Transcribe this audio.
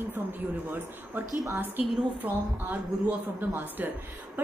From the universe or keep asking, from our guru or from the master. But